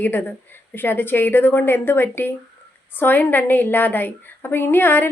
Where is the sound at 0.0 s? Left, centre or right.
Left.